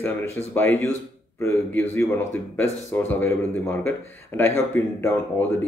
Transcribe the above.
Examinations, Byjus gives you one of the best source available in the market, and I have pinned down all the